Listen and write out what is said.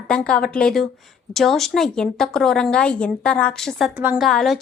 అర్థం కావట్లేదు. జ్యోత్స్న ఎంత క్రూరంగా, ఎంత రాక్షసత్వంగా.